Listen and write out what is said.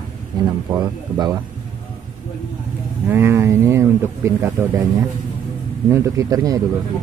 Ini 6 volt ke bawah. Nah, ini untuk pin katodanya. Ini untuk heaternya ya dulu.